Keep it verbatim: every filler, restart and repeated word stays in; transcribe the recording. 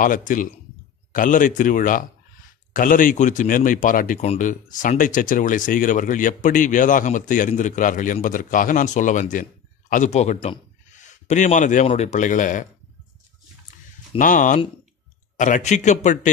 காலத்தில் கல்லறை திருவிழா, கல்லறை குறித்து மேன்மை பாராட்டி கொண்டு சண்டை சச்சரவுகளை செய்கிறவர்கள் எப்படி வேதாகமத்தை அறிந்திருக்கிறார்கள் என்பதற்காக நான் சொல்ல வந்தேன். அது போகட்டும். பிரியமான தேவனுடைய பிள்ளைகளை, நான் ரட்சிக்கப்பட்டேன்.